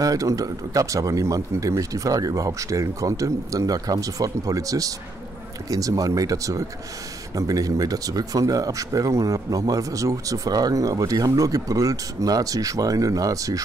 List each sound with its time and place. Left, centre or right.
0.0 s speech: right